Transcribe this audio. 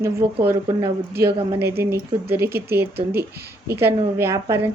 నువ్వు కోరుకున్న ఉద్యోగం అనేది నీకు దొరికి తీరుతుంది. ఇక నువ్వు వ్యాపారం.